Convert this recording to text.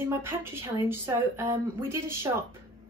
In my pantry challenge, so we did a shop.